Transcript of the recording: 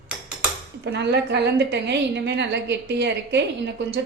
இப்போ நல்லா கலந்துட்டேங்க. இன்னுமே நல்லா கெட்டியாக இருக்குது. இன்னும் கொஞ்சம்.